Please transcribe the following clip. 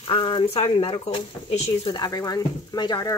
So I have medical issues with everyone. My daughter